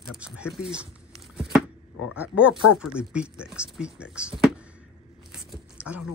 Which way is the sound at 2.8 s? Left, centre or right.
Centre.